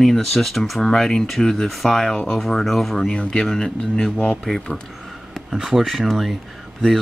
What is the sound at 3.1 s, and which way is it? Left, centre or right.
Speech, centre.